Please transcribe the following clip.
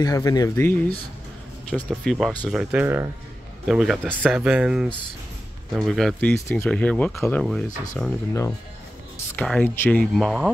Have any of these? Just a few boxes right there. Then we got the sevens. Then we got these things right here. What colorway is this? I don't even know. Sky J Mob.